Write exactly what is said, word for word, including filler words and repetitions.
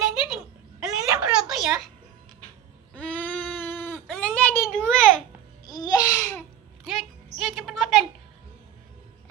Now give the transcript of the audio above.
Anaknya, anaknya berapa ya? Hmm, anaknya ada dua. Iya. Yuk, yuk cepat makan.